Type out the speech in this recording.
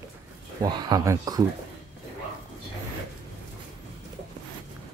哇，还蛮酷。